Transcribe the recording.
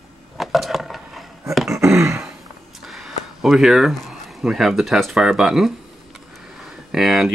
Over here we have the test fire button, and